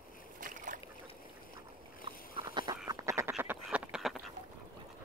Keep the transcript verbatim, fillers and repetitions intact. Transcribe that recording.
(no speech)